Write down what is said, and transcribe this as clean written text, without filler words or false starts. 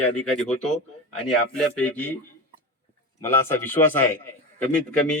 अधिकारी होतो आणि आपल्यापैकी मला असा विश्वास आहे, कमीत कमी.